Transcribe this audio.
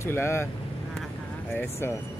Chulada. Ajá. Eso.